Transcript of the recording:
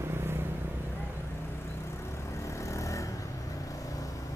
(no speech)